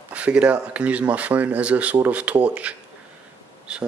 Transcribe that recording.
I figured out I can use my phone as a sort of torch. So.